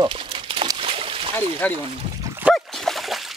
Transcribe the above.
ଛାଡ଼ି, ଛାଡ଼ି।